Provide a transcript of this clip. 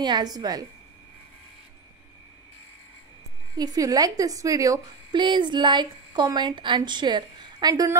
As well. If you like this video, please like, comment and share, and do not